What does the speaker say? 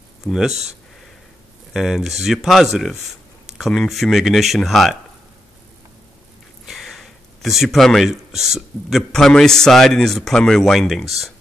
From this, and this is your positive coming from your ignition hot. This is your primary, the primary side, and these are the primary windings.